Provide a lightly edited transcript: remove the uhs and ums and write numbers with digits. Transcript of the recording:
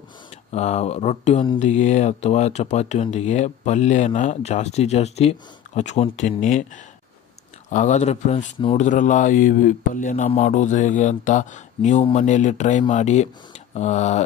ರೊಟ್ಟಿಯೊಂದಿಗೆ ಅಥವಾ ಚಪಾತಿಯೊಂದಿಗೆ ಪಲ್ಯನ ಜಾಸ್ತಿ ಜಾಸ್ತಿ ಹಚ್ಕೊಂಡು ತಿನ್ನಿ. ಹಾಗಾದರೆ ಫ್ರೆಂಡ್ಸ್, ನೋಡಿದ್ರಲ್ಲ ಈ ಪಲ್ಯನ ಮಾಡೋದು ಹೇಗೆ ಅಂತ. ನೀವು ಮನೆಯಲ್ಲಿ ಟ್ರೈ ಮಾಡಿ.